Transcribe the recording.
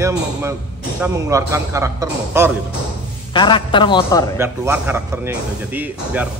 Bisa mengeluarkan karakter motor gitu. Karakter motor ya? Biar keluar karakternya gitu. Jadi biar